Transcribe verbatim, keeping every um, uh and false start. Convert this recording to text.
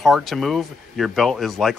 Hard to move, your belt is likely.